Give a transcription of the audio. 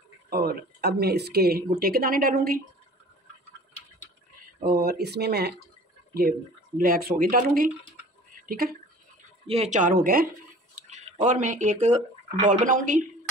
और अब मैं इसके भुट्टे के दाने डालूँगी और इसमें मैं ये ब्लैक सोगी डालूँगी, ठीक है। ये 4 हो गए। और मैं एक बॉल बनाऊंगी।